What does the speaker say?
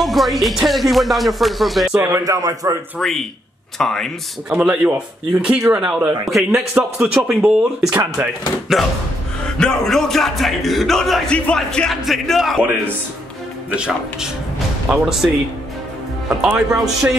Not great. It technically went down your throat for a bit. So it went down my throat 3 times. I'm going to let you off. You can keep your Ronaldo. Thanks. Okay, next up to the chopping board is Kanté. No! No, not Kanté! Not 95 Kanté, no! What is the challenge? I want to see an eyebrow shave.